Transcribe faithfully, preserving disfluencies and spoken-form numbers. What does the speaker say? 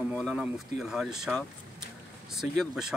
Maulana Mufti Alhaj Shah Syed.